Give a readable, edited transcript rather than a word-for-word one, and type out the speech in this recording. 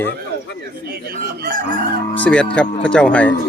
11 ครับเขาเจ้าให้